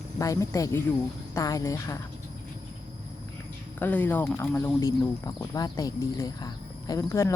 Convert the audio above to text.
ใบไม่แตกอยู่ๆตายเลยค่ะ ก็เลยลองเอามาลงดินดูปรากฏว่าแตกดีเลยค่ะ ให้เพื่อนๆ